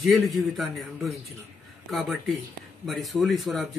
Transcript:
Jail జీవితాన్ని అనుభవించిన. కాబట్టి మరి సోలీ సొరాబ్జీ.